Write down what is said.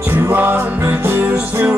200 years to.